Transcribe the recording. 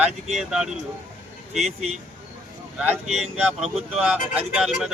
రాజకీయ దాడులు చేసి రాజకీయంగా ప్రభుత్వ అధికారుల మీద.